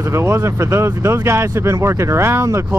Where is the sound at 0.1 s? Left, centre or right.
Right.